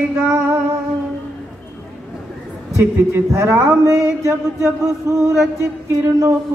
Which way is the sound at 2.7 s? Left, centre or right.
Right.